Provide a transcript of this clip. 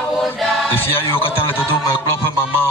Ɖevia yiwo katã le dodome kple woƒe mama.